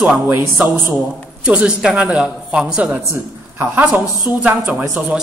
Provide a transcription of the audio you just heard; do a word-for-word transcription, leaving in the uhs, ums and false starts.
转为收缩，就是刚刚那个黄色的字。好，它从舒张转为收缩。